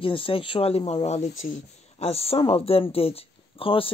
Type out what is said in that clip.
In sexual immorality, as some of them did, causing.